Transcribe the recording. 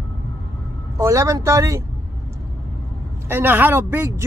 or 11:30, and I had a big